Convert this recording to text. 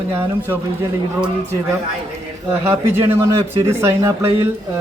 ഞാനും ശോഭ ലീഡ് റോളിൽ ചെയ്ത ഹാപ്പി ജേണി എന്ന് പറഞ്ഞ വെബ് സീരീസ് സൈന പ്ലേയിൽ.